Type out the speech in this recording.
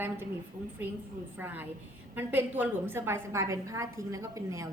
มันจะมีฟรุ้งฟริ้งฟรุยฟรายมันเป็นตัวหลวมสบายๆเป็นผ้าทิ้งแล้วก็เป็นแนว